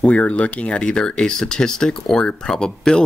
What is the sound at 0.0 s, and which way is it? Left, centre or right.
Speech, left.